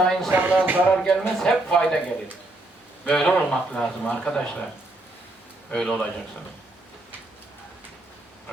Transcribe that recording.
İnsanlığa zarar gelmez, hep fayda gelir. Böyle olmak lazım arkadaşlar. Öyle olacaksınız.